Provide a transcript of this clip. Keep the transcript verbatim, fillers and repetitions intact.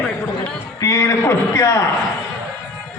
तीन कुस्त्या.